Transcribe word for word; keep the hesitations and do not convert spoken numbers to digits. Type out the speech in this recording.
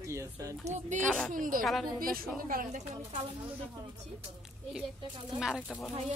খুবই সুন্দর, খুবই সুন্দর কালার। দেখেন আমি কালারগুলো দেখিয়ে দিচ্ছি। এই যে একটা কালার, তুমি আরেকটা বলো।